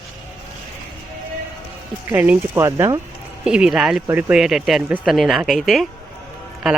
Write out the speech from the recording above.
ఇక్కడి నుంచి కోద్దాం. ఇవి రాలి పడిపోయేటట్టే అనిపిస్తున్నాయి నాకైతే. అలా.